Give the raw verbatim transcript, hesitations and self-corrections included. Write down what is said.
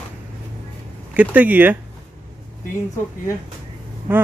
कितने की है? तीन सौ की है। हाँ।